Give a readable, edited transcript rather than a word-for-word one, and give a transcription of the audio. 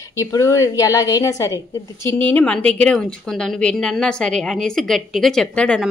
ఇప్పుడు ఎలాగైనా సరే చిన్నీని మన దగ్గరే ఉంచుకుందాం, నువ్వు ఎన్నన్నా సరే అనేసి గట్టిగా చెప్తాడన్నమాట.